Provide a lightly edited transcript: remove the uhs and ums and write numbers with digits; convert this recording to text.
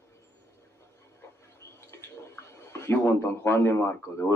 You want Don Juan de Marco, the